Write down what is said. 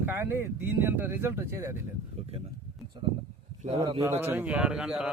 కానీ దీని అంత రిజల్ట్ వచ్చేది అది లేదు. ఓకేనా? చూడండి. ఫ్లవర్.